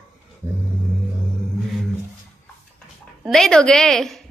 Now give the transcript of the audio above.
दे दोगे?